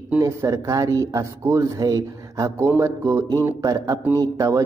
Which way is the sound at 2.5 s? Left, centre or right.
Right.